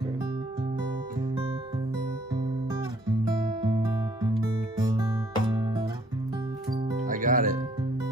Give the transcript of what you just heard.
I got it.